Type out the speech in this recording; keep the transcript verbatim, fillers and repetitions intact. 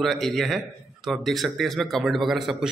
पूरा एरिया है। तो आप देख सकते हैं इसमें कबर्ड वगैरह सब कुछ।